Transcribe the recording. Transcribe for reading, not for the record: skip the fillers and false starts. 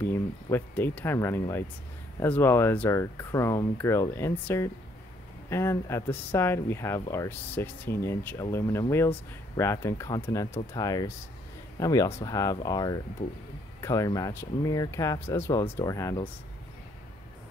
Beam with daytime running lights, as well as our chrome grille insert. And at the side we have our 16-inch aluminum wheels wrapped in Continental tires. And we also have our color match mirror caps as well as door handles.